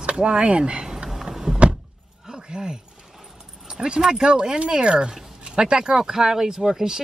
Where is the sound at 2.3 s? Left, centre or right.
Right.